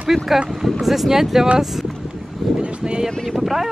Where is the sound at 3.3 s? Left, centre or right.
Centre.